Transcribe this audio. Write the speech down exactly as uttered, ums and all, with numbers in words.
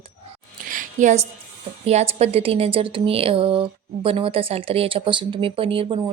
याच याच पद्धतीने जर तुम्ही बनवत असाल तर याच्यापासून तुम्ही पनीर बनवू.